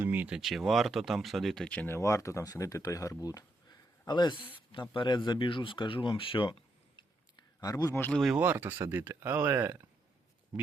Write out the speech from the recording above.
Розуміти, чи варто там садити, чи не варто там садити той гарбуз. Але наперед забіжу, скажу вам, що гарбуз, можливо, і варто садити, але.